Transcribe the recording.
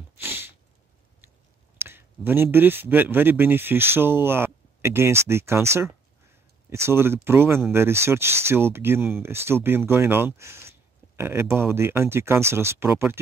Very, very beneficial against the cancer. It's already proven, and the research still being going on about the anti-cancerous property.